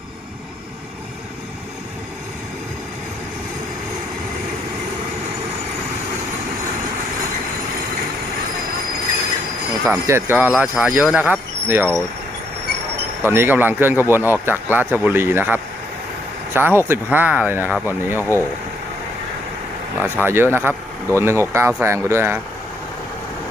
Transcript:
137ก็ล่าช้าเยอะนะครับ เดี๋ยว ตอนนี้กำลังเคลื่อนขบวนออกจากราชบุรีนะครับ ช้า 65 เลยนะครับ วันนี้โอ้โหล่าช้าเยอะนะครับ โดน 169 แซงไปด้วยนะ